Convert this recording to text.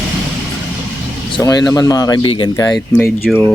So ngayon naman mga kaibigan, kahit medyo